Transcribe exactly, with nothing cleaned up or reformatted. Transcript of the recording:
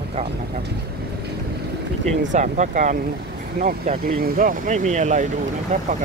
การนะครับ ที่จริงศาลพระการนอกจากลิงก็ไม่มีอะไรดูนะครับปก